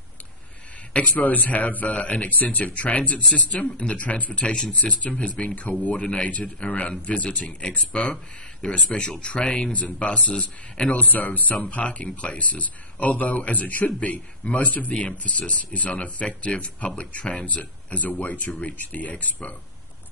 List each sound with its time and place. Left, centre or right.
0.9 s a man's voice: left